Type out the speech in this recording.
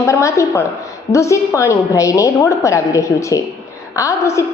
ચેમ્બરમાંથી પણ દૂષિત પાણી ઉભરાઈને રોડ પર આવી રહ્યું છે. આ દૂષિત